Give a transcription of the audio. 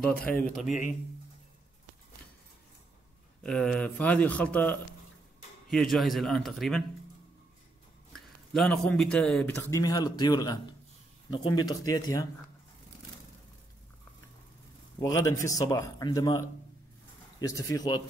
مضاد حيوي طبيعي. فهذه الخلطة هي جاهزة الآن تقريبا. لا نقوم بتقديمها للطيور الآن، نقوم بتغطيتها، وغدا في الصباح عندما يستفيق.